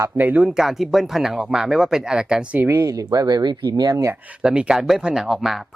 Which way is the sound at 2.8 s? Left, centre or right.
Right.